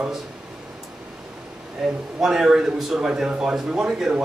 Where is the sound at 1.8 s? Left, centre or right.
Centre.